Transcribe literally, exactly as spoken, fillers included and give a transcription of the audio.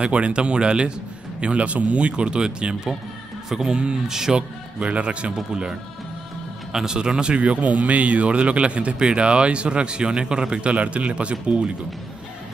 De cuarenta murales es un lapso muy corto de tiempo. Fue como un shock ver la reacción popular. A nosotros nos sirvió como un medidor de lo que la gente esperaba y sus reacciones con respecto al arte en el espacio público.